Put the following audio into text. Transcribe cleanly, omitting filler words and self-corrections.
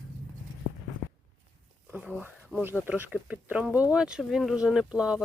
Во, можна трошки підтрамбувати, щоб він дуже не плавав.